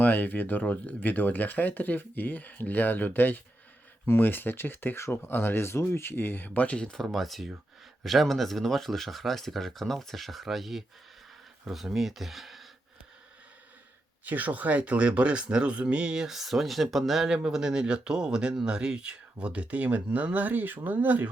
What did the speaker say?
Має відео для хейтерів і для людей мислячих, тих, що аналізують і бачать інформацію. Вже мене звинувачили шахрайстві, каже, канал це шахраї. Розумієте? Ті, що хейтили, Борис не розуміє, з сонячними панелями вони не для того, вони не нагріють води. Ти їм не нагрієш, воно не нагрієш.